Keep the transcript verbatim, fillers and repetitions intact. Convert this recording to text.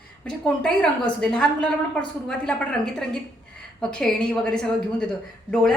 म्हणजे कोणताही रंग असू दे, लहान मुलाला पण पण सुरुवातीला आपण रंगीत रंगीत खेळणी वगैरे सगळं घेऊन देतो. डोळ्या.